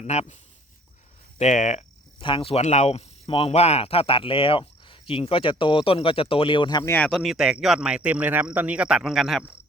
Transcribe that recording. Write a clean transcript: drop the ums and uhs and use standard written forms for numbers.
นะครับ แต่ทางสวนเรามองว่าถ้าตัดแล้ว กิ่งก็จะโตต้นก็จะโตเร็วนะครับเนี่ยต้นนี้แตกยอดใหม่เต็มเลยนะครับต้นนี้ก็ตัดเหมือนกันครับ